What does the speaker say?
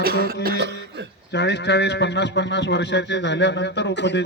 की 40-40, 50-50 वर्षाचे झाल्यानंतर उपदेश.